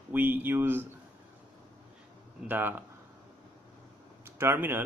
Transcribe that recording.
We use the terminal.